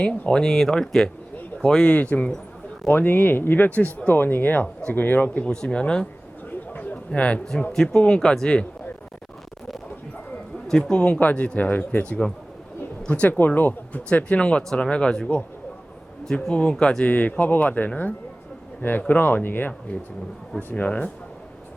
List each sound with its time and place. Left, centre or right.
0.0 s speech: left
0.4 s speech: centre
2.0 s speech: left
2.9 s speech: left
5.5 s speech: centre
6.5 s a sound: left
7.1 s speech: left
10.7 s speech: centre; by 12.0 s left
12.0 s speech: left
14.1 s speech: left
17.0 s speech: left